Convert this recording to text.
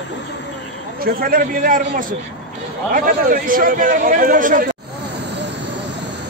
Şoförler bir yere ayrılmasın. Arkadaşlar iş olmayanlar burayı boşaltın.